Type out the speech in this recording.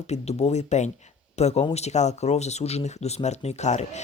Під дубовий пень, по якому стікала кров засуджених до смертної кари.